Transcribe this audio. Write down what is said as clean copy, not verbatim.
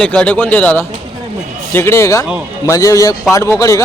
कडे कोणते दादा? तिकडे आहे का? म्हणजे एक पाठ बोकड आहे का?